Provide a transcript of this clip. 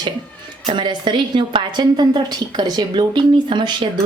છે. તમારા શરીરનું પાચન તંત્ર ઠીક કરશે, બ્લોટિંગની સમસ્યા દૂર.